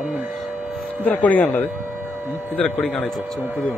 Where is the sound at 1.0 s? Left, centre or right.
Left.